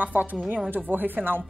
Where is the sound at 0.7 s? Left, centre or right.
Right.